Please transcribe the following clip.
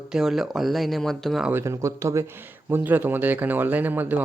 করতে হলে অনলাইনের মাধ্যমে আবেদন করতে হবে। বন্ধুরা, তোমাদের এখানে অনলাইনের মাধ্যমে।